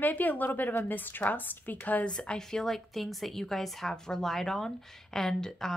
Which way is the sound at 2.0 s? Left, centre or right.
Centre.